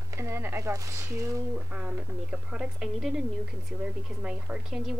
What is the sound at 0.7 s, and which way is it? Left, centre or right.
Speech, right.